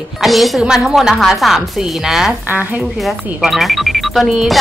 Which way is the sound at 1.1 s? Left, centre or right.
Centre.